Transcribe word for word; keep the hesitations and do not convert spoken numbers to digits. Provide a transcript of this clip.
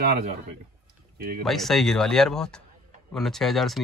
चार हजार रुपये का ये भाई सही गिरवा ली यार बहुत, वरना छः हज़ार से।